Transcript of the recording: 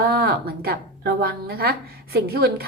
ก็เหมือนกับระวังนะคะ สิ่งที่คุณ